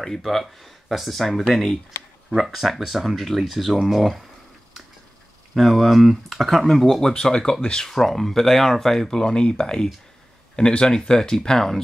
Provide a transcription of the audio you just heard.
But that's the same with any rucksack that's 100 litres or more. Now, I can't remember what website I got this from, but they are available on eBay, and it was only £30,